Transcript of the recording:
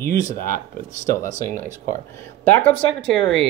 Use that, but still, that's a nice card. Backup Secretary.